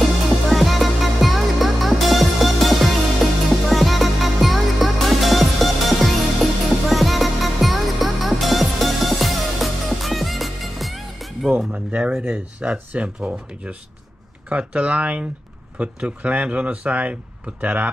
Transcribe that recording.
Boom, and there it is. That's simple. You just cut the line, put two clamps on the side, put that up.